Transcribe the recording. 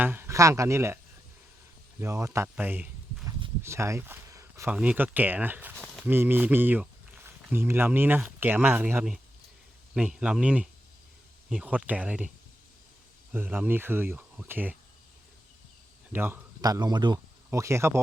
ข้างกันนี่แหละ เดี๋ยวตัดไป ใช้ ฝั่งนี้ก็แก่นะ มีอยู่ นี่มีลำนี้นะแก่มากเลยครับนี่ นี่ลำนี้นี่ นี่โคตรแก่เลยดิ เออลำนี้คืออยู่โอเค เดี๋ยวตัดลงมาดูโอเคครับผม